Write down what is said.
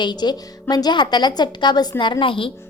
द्यायचे, म्हणजे हाताला चटका बसणार नाही.